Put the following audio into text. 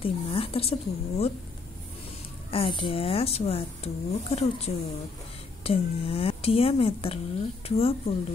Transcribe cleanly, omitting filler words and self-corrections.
Timah tersebut ada suatu kerucut dengan diameter 20.